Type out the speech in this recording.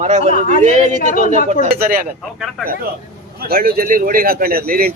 ಮರ ಬಂದಿದ್ದು ಇದೇ ರೀತಿ ತೊಂದರೆ ಕೊಡ್ತಾರೆ, ಸರಿ ಆಗತ್ತೆ. ಗಳ್ಳು ಜಲ್ಲಿ ರೋಡಿಗೆ ಹಾಕೊಂಡಿದ್ದಾರೆ ನೀರಿನ.